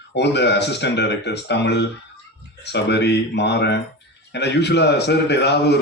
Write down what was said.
All the assistant directors, Tamil, Sabari, Maran. ஏன்னா யூஸ்வலாக சார்கிட்ட ஏதாவது ஒரு